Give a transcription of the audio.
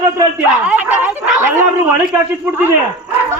ಹತ್ರ ಹೇಳ್ತೀಯ? ಎಲ್ಲಾದ್ರೂ ಒಳಗೆ ಹಾಕಿಸ್ಬಿಡ್ತೀನಿ.